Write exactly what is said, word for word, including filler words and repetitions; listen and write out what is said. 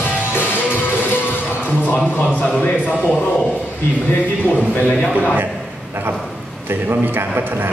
สโมสรคอนซาโดเล่ซัปโปโรที่ประเทศญี่ปุ่นเป็นระยะเวลา เนี่ยนะครับจะเห็นว่ามีการพัฒนา